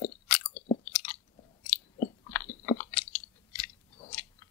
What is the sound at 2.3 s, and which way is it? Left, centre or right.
Chewing, centre.